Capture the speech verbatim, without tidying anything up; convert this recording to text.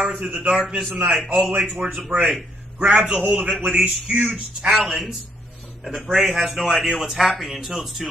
Through the darkness of night, all the way towards the prey, grabs a hold of it with these huge talons, and the prey has no idea what's happening until it's too